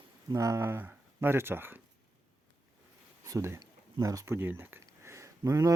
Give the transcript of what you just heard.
На речах. Сюди, на розподільник. Ну і воно.